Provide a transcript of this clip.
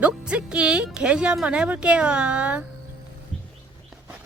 녹즙기 개시 한번 해볼게요.